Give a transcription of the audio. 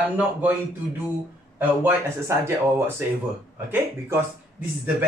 I'm not going to do y as a subject or whatsoever, okay? Because this is the best.